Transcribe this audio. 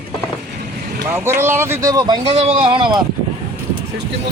ভাও করে লাড়া দিতে দেবো, ভাঙ্গা যাবো এখন আবার সিস্টেম।